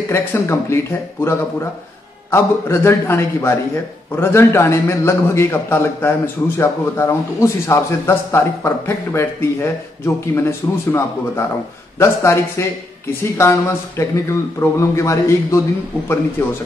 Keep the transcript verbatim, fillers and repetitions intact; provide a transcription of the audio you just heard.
Correction complete है पूरा का पूरा। अब रिजल्ट आने की बारी है और रिजल्ट आने में लगभग एक हफ्ता लगता है, मैं शुरू से आपको बता रहा हूं। तो उस हिसाब से दस तारीख परफेक्ट बैठती है, जो कि मैंने शुरू से मैं आपको बता रहा हूं। दस तारीख से किसी कारणवश टेक्निकल प्रॉब्लम के मारे एक दो दिन ऊपर नीचे हो सकता।